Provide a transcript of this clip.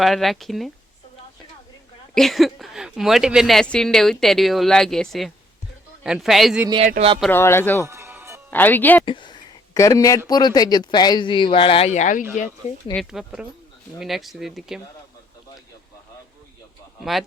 વાળ રાખીને મોટી બેન આ સીંડે ઉતાર્યું એવું લાગે છે. અને 5G net વાપરવા વાળા જો આવી ગયા. ઘર નેટ પૂરું થઈ ગયું, 5G વાળા અહીંયા આવી ગયા છે નેટ વાપરવા. મીનાક્ષી દીદી કેમ?